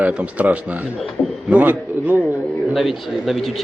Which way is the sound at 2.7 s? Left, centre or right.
Centre.